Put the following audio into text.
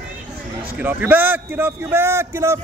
Sheesh, get off your back, get off your back, get off.